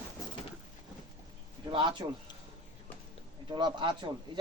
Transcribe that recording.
এটা হলো আঁচল, এটা হলো আঁচল। এই যে।